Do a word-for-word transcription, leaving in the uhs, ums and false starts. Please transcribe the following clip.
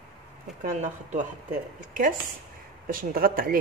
وكناخذ واحد الكاس باش نضغط عليه.